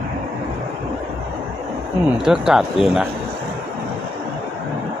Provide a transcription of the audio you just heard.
ก็กัดอยู่นะ